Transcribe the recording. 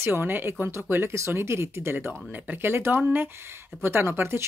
E contro quelli che sono i diritti delle donne, perché le donne potranno partecipare.